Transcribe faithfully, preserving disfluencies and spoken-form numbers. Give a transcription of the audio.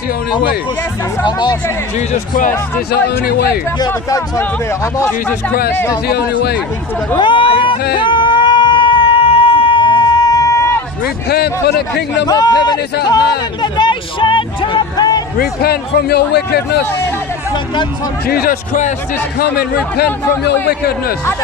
The only way. I'm not pushing you. I'm asking you. Jesus Christ is the only way. Yeah, the gate's over there. I'm asking Jesus Christ is the only way. Repent. Repent, for the kingdom of heaven is at hand. The nation to repent. Repent from your wickedness. Jesus Christ is coming. Repent from your wickedness.